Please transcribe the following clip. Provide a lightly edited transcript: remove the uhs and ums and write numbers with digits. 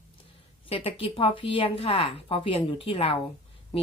เศรษฐกิจพอเพียงค่ะ พอเพียงอยู่ที่เรา